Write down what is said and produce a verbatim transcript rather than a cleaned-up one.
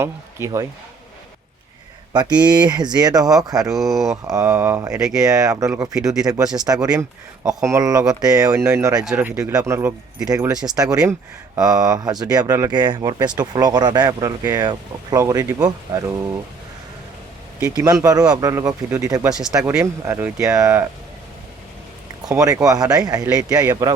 কি হয়। বাকী যিয়ে নহওক আৰু এনেকৈ আপোনালোকক ভিডিঅ' দি থাকিব চেষ্টা কৰিম। অসমৰ লগতে অন্য অন্য ৰাজ্যৰ ভিডিঅ'বিলাক আপোনালোকক দি থাকিবলৈ চেষ্টা কৰিম। যদি আপোনালোকে মোৰ পেজটো ফ'ল' কৰা নাই, আপোনালোকে ফ'ল' কৰি দিব। আৰু কি কিমান পাৰোঁ আপোনালোকক ভিডিঅ' দি থাকিব চেষ্টা কৰিম। আৰু এতিয়া খবৰ একো অহা নাই, আহিলে এতিয়া ইয়াৰ পৰা।